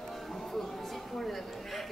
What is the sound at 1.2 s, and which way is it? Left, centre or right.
Speech, centre.